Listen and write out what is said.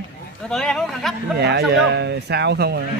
Từ từ em không cần gấp. Nhà giờ sao không à.